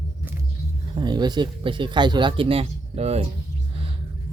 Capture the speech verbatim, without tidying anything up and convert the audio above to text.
ให้ไปซื้อไปซื้อไข่สุรักกินแน่เลย.